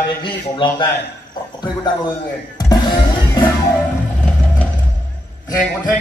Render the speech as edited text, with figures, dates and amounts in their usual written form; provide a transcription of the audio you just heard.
เพลงพี่ผมร้องได้ เพลงคุณดังมือไง เพลงคุณเท่ง